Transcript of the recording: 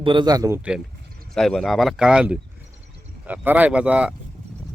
बरं झालं म्हणतोय आम्ही साहेबांना, आम्हाला कळालं आता रायबाचा.